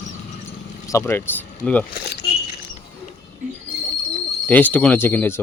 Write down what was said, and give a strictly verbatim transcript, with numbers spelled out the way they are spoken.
Separates. ఇదిగో, taste కూడా chicken తెచ్చావు.